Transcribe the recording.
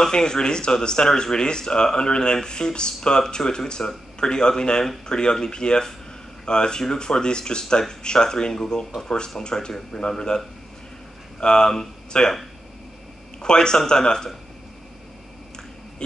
Something is released, so the standard is released under the name FIPS Pub 202. It's a pretty ugly name, pretty ugly PDF. If you look for this, just type SHA-3 in Google. Of course, don't try to remember that. So yeah, quite some time after.